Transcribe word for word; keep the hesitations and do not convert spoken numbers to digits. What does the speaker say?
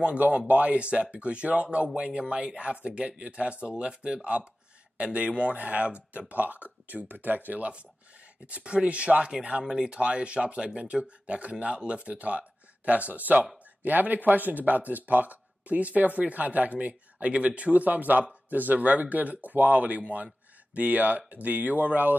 Go and buy a set because you don't know when you might have to get your Tesla lifted up and they won't have the puck to protect your left. It's pretty shocking how many tire shops I've been to that could not lift a Tesla. So if you have any questions about this puck, please feel free to contact me. I give it two thumbs up. This is a very good quality one. The, uh, the U R L